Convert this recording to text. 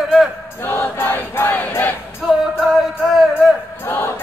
れ。状態帰れ。状態帰れ。